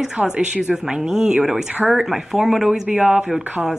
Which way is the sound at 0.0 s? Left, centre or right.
Centre.